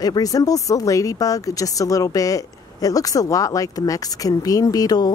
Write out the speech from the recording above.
It resembles the ladybug just a little bit. It looks a lot like the Mexican bean beetle.